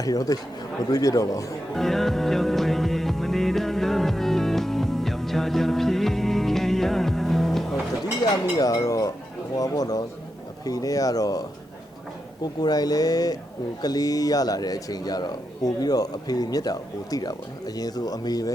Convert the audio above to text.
တော့သိပ်မတွေးဖြစ်တော့ပါဘူး။ ပြန်ပြောက်ွယ်ရင်မနေတတ်လို့ရောင်ချကြဖြစ်ခဲ့ရ ဟိုသတိရမိတာကတော့ဟိုပါပေါ့နော်အဖေနဲ့ကတော့ကိုကိုယ်တိုင်လည်းဟိုကလေးရလာတဲ့အချိန်ကျတော့ပိုပြီးတော့အဖေမေတ္တာကိုပိုသိတာပေါ့နော်အရင်ဆိုအမေပဲ။